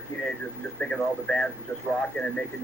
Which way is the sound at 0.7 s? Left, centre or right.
Centre.